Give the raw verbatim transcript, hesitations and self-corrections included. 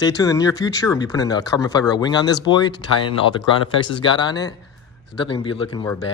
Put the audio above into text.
Stay tuned in the near future. We'll be putting a carbon fiber wing on this boy to tie in all the ground effects it's got on it. So definitely gonna be looking more bad.